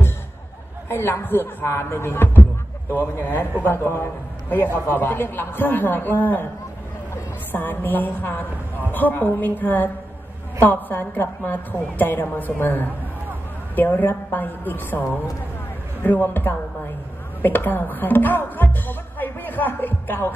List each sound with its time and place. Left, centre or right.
0.8 s a man's voice: left
7.5 s a man's voice: left
17.4 s music: left